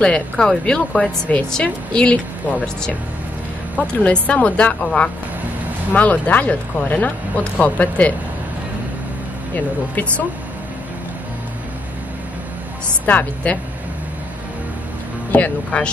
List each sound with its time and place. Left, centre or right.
0.0 s speech: centre
13.0 s speech: left
15.3 s speech: centre